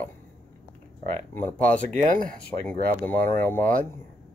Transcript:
All right, I'm going to pause again so I can grab the monorail mod.